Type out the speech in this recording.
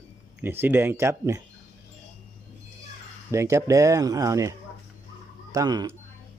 นี่สีแดงจับนี่ แดงจับแดงอ้าวนี่ ตั้ง